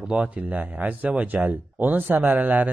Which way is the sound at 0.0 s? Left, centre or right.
Centre.